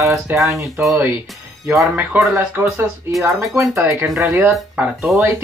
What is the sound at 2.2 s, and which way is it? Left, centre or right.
Speech, right.